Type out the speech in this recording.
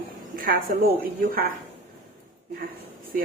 ฆ่าเชื้อโรคอีกอยู่ค่ะ นี่ค่ะ เสี